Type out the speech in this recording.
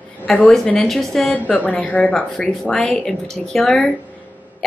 I've always been interested, but when I heard about FreeFlight in particular,